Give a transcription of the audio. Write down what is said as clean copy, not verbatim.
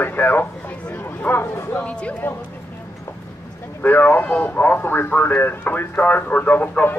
Cattle. Me too. They are also referred as police cars or double stuffed.